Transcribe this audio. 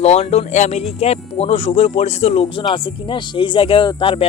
London আমেরিকায় কোনো শুভের পরিচিত লোকজন আছে কিনা সেই জায়গায় তার।